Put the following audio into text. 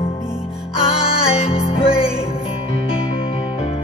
Me, I was brave.